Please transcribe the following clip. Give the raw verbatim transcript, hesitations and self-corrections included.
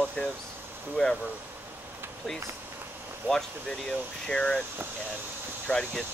Relatives, whoever, please watch the video, share it, and try to get